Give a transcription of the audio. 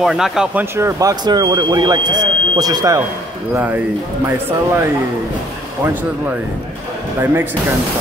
More knockout puncher, boxer? What do you like to? What's your style? Like my style, like punches, like Mexican.